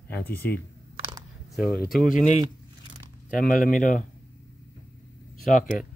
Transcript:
Antiseize. So the tools you need: 10 millimeter socket.